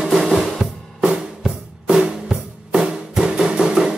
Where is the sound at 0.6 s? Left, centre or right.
Centre.